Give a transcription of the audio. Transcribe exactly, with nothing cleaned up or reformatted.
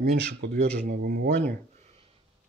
Меньше подвержена вымыванию.